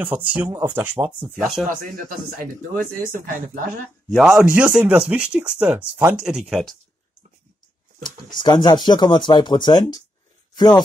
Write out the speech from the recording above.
Verzierung auf der schwarzen Flasche. Erstmal sehen wir, dass es eine Dose ist und keine Flasche. Ja, und hier sehen wir das Wichtigste, das Pfandetikett. Das Ganze hat 4,2%, 400.